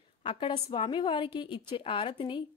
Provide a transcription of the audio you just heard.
అక్కడ స్వామివారికి ఇచ్చే ఆరతిని.